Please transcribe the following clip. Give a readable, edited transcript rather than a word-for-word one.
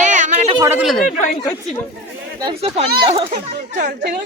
আমার একটা ফটো তুলে দে। ড্রয়িং করছিল। That's the funda.